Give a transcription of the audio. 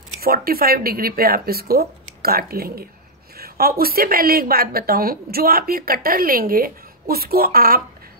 45 degree पे आप इसको काट लेंगे। और उससे पहले एक बात बताऊं, जो आप ये कटर लेंगे उसको आप